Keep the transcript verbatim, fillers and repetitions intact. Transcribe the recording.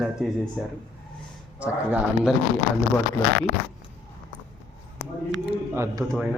చేసేసారు. చక్కగా అందరికీ అందుబాటులోకి అద్భుతమైన.